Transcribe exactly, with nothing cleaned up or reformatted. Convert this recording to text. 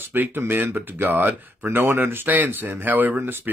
Speak to men, but to God, for no one understands him. However, in the Spirit,